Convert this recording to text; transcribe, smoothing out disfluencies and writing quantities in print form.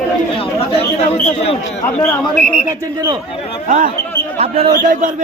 আপনারা আমাদেরকে উঠাচ্ছেন কেন? হ্যাঁ, আপনারা ওইটাই পারবেন।